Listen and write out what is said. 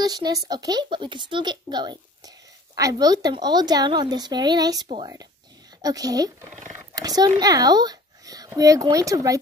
Foolishness, okay, but we can still get going. I wrote them all down on this very nice board. Okay, so now we are going to write